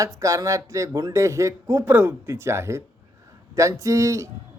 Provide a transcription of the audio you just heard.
राजकारणातले गुंडे हे कुप्रवृत्तीचे आहेत. त्यांची.